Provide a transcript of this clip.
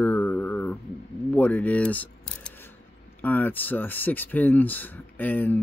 What it is. It's 6 pins, and